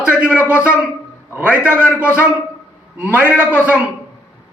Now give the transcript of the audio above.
కష్టజీవుల కోసం, రైతాంగాని కోసం, మహిళల కోసం.